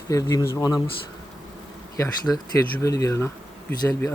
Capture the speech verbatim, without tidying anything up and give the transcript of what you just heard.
Verdiğimiz bu anamız yaşlı, tecrübeli bir ana. Güzel bir.